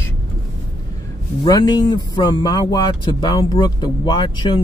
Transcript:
Running from Mawa to Bound Brook, the Watchung